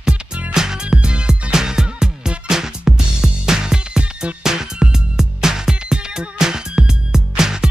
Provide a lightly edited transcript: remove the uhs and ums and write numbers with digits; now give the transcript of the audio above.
(no speech)